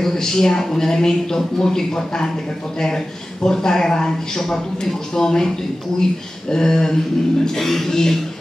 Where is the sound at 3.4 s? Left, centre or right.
Centre.